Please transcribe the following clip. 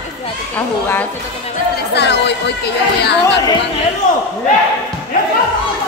A jugar. Siento que me va a estresar hoy que yo voy a andar jugando.